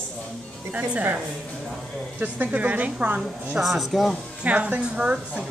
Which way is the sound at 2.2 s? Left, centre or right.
Right.